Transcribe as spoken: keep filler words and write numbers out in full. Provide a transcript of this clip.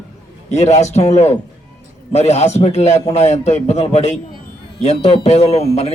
ఈ రాష్ట్రంలో మరి హాస్పిటల్ లేకుండా ఎంతో ఇబ్బందులు పడి ఎంతో పేదలు మరణి.